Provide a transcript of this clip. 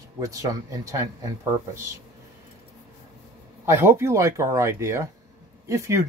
with some intent and purpose. I hope you like our idea. If you